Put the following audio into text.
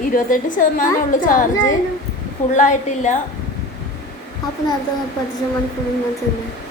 28% ഉള്ളു ചാർജ്, ഫുള്ളായിട്ടില്ല. അപ്പൊ നേരത്തെ 10% ഫുൾ തന്നെ.